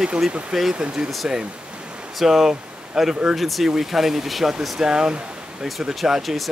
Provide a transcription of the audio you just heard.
Take a leap of faith and do the same. So out of urgency, we kind of need to shut this down. Thanks for the chat, Jason.